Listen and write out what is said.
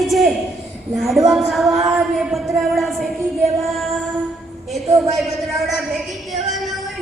છે, લાડવા ખાવા અને પતરાવડા ફેંકી દેવા. એ તો ભાઈ, પતરાવડા ફેંકી જ દેવાના હોય.